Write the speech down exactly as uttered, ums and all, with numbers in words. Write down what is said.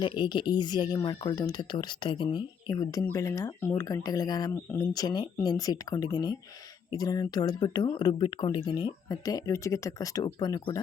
ಹೇಗೆ ಈಸಿಯಾಗಿ ಮಾಡ್ಕೊಳ್ಳೋದು ಅಂತ ತೋರಿಸ್ತಾ ಇದ್ದೀನಿ. ಈ ಉದ್ದಿನ ಬೇಳೆನ ಮೂರು ಗಂಟೆಗಳ ಮುಂಚೆನೇ ನೆನೆಸಿಟ್ಕೊಂಡಿದ್ದೀನಿ. ಇದನ್ನು ನಾನು ತೊಳೆದ್ಬಿಟ್ಟು ರುಬ್ಬಿಟ್ಕೊಂಡಿದ್ದೀನಿ. ಮತ್ತು ರುಚಿಗೆ ತಕ್ಕಷ್ಟು ಉಪ್ಪನ್ನು ಕೂಡ.